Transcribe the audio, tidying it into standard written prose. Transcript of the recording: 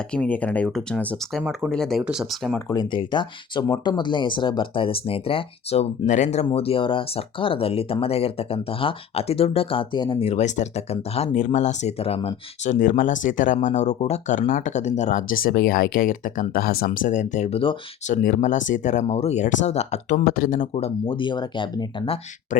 Lucky media Kannada YouTube channel subscribe ಮಾಡ್ಕೊಂಡಿಲ್ಲ, ದಯವಿಟ್ಟು subscribe ಮಾಡ್ಕೊಳ್ಳಿ ಅಂತ ಹೇಳ್ತಾ, ಸೊ ಮೊಟ್ಟ ಮೊದಲನೇ ಹೆಸರು ಬರ್ತಾ ಇದೆ ಸ್ನೇಹಿತರೆ. ಸೊ ನರೇಂದ್ರ ಮೋದಿಯವರ ಸರ್ಕಾರದಲ್ಲಿ ತಮ್ಮದೇ ಆಗಿರ್ತಕ್ಕಂತಹ ಅತಿ ದೊಡ್ಡ ಖಾತೆಯನ್ನು ನಿರ್ವಹಿಸ್ತಾ ಇರ್ತಕ್ಕಂತಹ ನಿರ್ಮಲಾ ಸೀತಾರಾಮನ್. ಸೊ ನಿರ್ಮಲಾ ಸೀತಾರಾಮನ್ ಅವರು ಕೂಡ ಕರ್ನಾಟಕದಿಂದ ರಾಜ್ಯಸಭೆಗೆ ಆಯ್ಕೆಯಾಗಿರ್ತಕ್ಕಂತಹ ಸಂಸದೆ ಅಂತ ಹೇಳ್ಬೋದು. ಸೊ ನಿರ್ಮಲಾ ಸೀತಾರಾಮನ್ ಅವರು 2019ರಿಂದನೂ ಕೂಡ ಮೋದಿಯವರ ಕ್ಯಾಬಿನೆಟನ್ನು.